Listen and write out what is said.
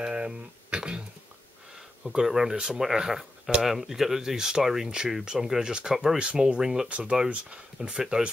I've got it around here somewhere. You get these styrene tubes. I'm going to just cut very small ringlets of those and fit those.